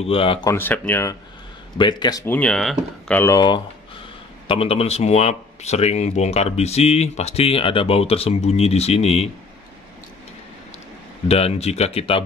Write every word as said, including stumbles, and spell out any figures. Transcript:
Juga konsepnya Baitcast punya. Kalau teman-teman semua sering bongkar B C, pasti ada bau tersembunyi di sini. Dan jika kita